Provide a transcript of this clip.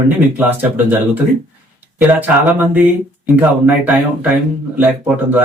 మీకు క్లాస్ చెప్పడం జరుగుతుంది. ఇలా చాలా మంది ఇంకా ఉన్నాయి, టైం లేకపోవడం ద్వారా.